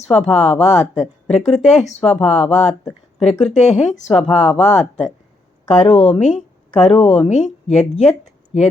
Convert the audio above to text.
స్వభావాత్ ప్రకృతేః స్వభావాత్ ప్రకృతేః స్వభావాత్. కరోమి కరోమి యద్యత్.